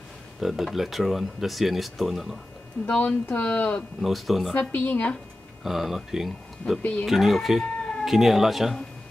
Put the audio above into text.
The lateral one. Just see any stone or not? Don't. No stone. It's not peeing, ah. Not peeing. The Not peeing. Kidney okay? Kidney enlarged, ah?